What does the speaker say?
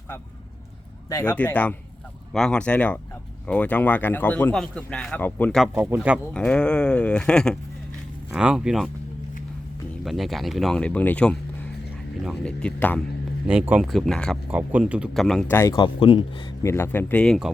ครับ ได้ครับ เดี๋ยวติดตาม ครับ ว่าฮอดไซแล้ว ครับ โอ้จังว่ากันขอบคุณ ความคืบหน้าครับ ขอบคุณครับขอบคุณครับ เออ เอาพี่น้องนี่บรรยากาศให้พี่น้องได้เบิ่งได้ชม พี่น้องได้ติดตามในความคืบหน้าครับ ขอบคุณทุกๆกำลังใจขอบคุณมิตรรักแฟนเพลงขอบ